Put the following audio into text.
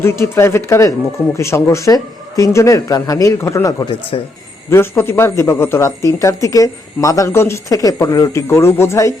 দুইটি প্রাইভেট কারের মুখোমুখি সংঘর্ষে তিনজনের প্রাণহানির ঘটনা ঘটেছে। বৃহস্পতিবার দিবাগত রাত 3টার দিকে মাদারগঞ্জ থেকে 15টি গরু বোঝাই।